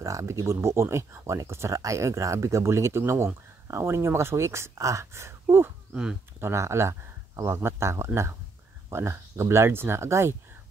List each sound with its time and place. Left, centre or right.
0.0 s speech: right